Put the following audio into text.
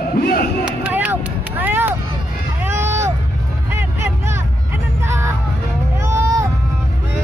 Ayo, ayo, ayo. M, M, K, M, M, K. Ayo.